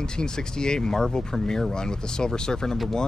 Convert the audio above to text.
1968 Marvel premiere run with the Silver Surfer #1.